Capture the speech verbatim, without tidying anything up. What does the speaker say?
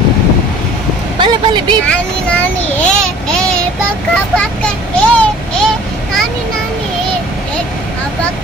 ಬಲೆ ಬಲೆ ಬಿ. ನಾನಿ ನಾನಿ ಏ ಏ ಪಕ್ಕ ಪಕ್ಕ ಏ ಏ ನಾನಿ ನಾನಿ ಏ ಏ.